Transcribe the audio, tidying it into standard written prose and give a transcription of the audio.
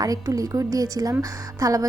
আর একটু লিকুইড দিয়েছিলাম থালা।